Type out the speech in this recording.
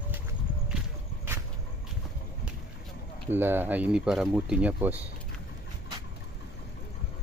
Lah, ini baramudinya, bos.